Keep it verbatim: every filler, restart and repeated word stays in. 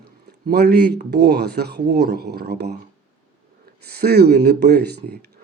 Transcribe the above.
Моліть Бога за хворого раба. Сили небесні.